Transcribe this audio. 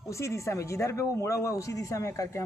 उसी दिशा में, जिधर पे वो मुड़ा हुआ है उसी दिशा में करके हम।